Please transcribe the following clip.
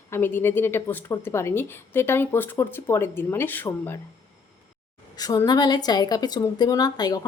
আমি দিনের দিন এটা পোস্ট করতে পারিনি, তো এটা আমি পোস্ট করছি পরের দিন, মানে সোমবার। সন্ধ্যাবেলায় চায়ের কাপে চুমুক দেবো না, তাই কখন।